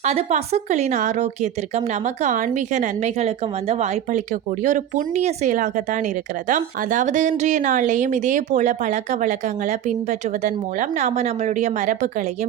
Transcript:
அது பசுக்களின் ஆரோக்கியத்திற்கும் நமக்கு ஆன்மீக நன்மைகளுக்கும் வந்து வாய்ப்பளிக்கக்கூடிய ஒரு புண்ணிய செயலாகத்தான் இருக்கிறது. அதாவது இன்றைய நாளிலையும் இதே போல பழக்க வழக்கங்களை பின்பற்றுவதன் மூலம் நாம நம்மளுடைய மரபுகளையும்